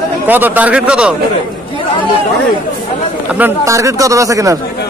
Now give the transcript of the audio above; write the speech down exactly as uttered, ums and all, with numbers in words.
কত টার্গেট? কত আপনার টার্গেট? কত বেচা কেনার?